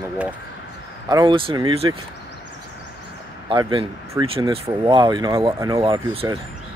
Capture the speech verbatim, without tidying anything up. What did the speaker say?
The walk. I don't listen to music. I've been preaching this for a while. You know, I, I know a lot of people said,